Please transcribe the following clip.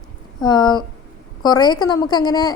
കുറേയൊക്കെ നമുക്കങ്ങനെ.